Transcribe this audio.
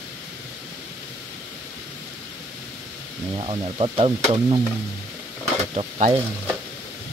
Nè ông này có tấm cho nông cho cái.